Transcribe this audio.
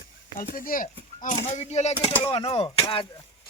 અલ્પેશજી, આ આનો વિડીયો લેજો, ચલો આનો આ.